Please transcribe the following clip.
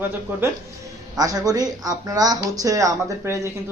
যোগাযোগ করবেন। আশা করি আপনারা হচ্ছে আমাদের পেজে কিন্তু।